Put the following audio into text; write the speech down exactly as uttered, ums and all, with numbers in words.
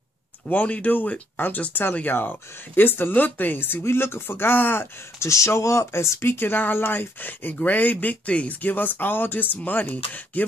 Won't he do it? I'm just telling y'all. It's the little things. See, we looking for God to show up and speak in our life in great big things. Give us all this money. Give